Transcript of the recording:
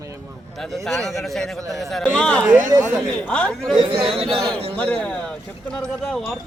మరి చెప్తున్నారు కదా వార్త.